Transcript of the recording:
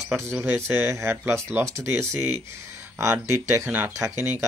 Participle হয়েছে, had plus lost দিয়েছি, আর ডিডটা এখানে আর থাকেনি।